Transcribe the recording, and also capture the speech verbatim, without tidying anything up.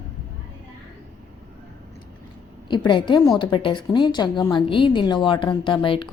ఇప్పుడైతే మూత పెట్టేసుకుని చక్కగా మగ్గి దీనిలో వాటర్ అంతా బయటకు.